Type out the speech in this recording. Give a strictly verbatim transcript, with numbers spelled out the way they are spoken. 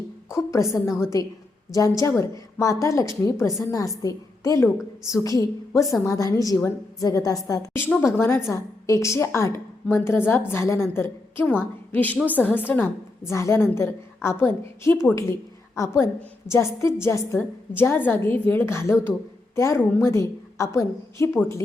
खूप प्रसन्न होते. ज्यांच्यावर माता लक्ष्मी प्रसन्न असते ते लोक सुखी व समाधानी जीवन जगत असतात. विष्णू भगवानाचा एकशे आठ मंत्रजाप झाल्यानंतर किंवा विष्णू सहस्रनाम झाल्यानंतर आपण ही पोटली आपण जास्तीत जास्त ज्या जागी वेळ घालवतो त्या रूममध्ये आपण ही पोटली.